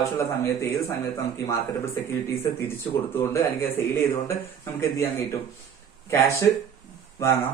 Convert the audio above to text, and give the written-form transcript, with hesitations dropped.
ആവശ്യമുള്ള സമയത്ത്, ഏത് സമയത്ത് നമുക്ക് ഈ മാർക്കറ്റബിൾ സെക്യൂരിറ്റീസ് തിരിച്ചു കൊടുത്തുകൊണ്ട് അല്ലെങ്കിൽ സെയിൽ ചെയ്തുകൊണ്ട് നമുക്ക് എന്ത് ചെയ്യാൻ പറ്റും? ക്യാഷ് വാങ്ങാൻ.